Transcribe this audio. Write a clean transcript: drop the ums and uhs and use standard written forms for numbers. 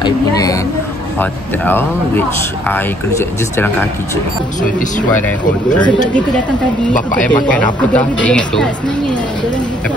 I punya hotel, which I kena just jalan kaki je. So this is what I ordered. Sebab kita datang tadi. Bapak I makan apa tak? Tak ingat tu. Sebenarnya.